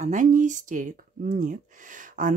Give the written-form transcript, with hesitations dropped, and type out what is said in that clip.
Она не истерик, нет.